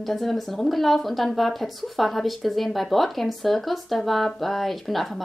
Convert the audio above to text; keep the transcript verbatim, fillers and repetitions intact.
Dann sind wir ein bisschen rumgelaufen und dann war per Zufall, habe ich gesehen, bei Boardgame Circus, da war bei, ich bin einfach mal